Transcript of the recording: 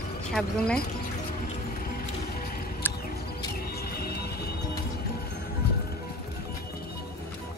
সাবরুমে।